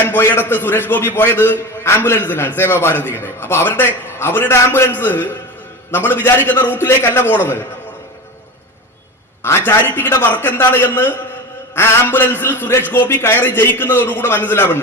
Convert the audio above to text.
പോയിടത്ത് സുരേഷ് ഗോപി പോയത് ആംബുലൻസിലാണ്, സേവാഭാരതിയുടെ. അപ്പൊ അവരുടെ ആംബുലൻസ് നമ്മൾ വിചാരിക്കുന്ന റൂട്ടിലേക്കല്ല പോണത്. ആ ചാരിറ്റിയുടെ വർക്ക് എന്താണ് എന്ന് ആ ആംബുലൻസിൽ സുരേഷ് ഗോപി കയറി ജയിക്കുന്നതോടുകൂടെ മനസ്സിലാവുന്നുണ്ട്.